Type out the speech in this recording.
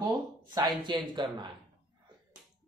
को sign change करना है।